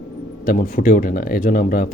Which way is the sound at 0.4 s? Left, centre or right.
Left.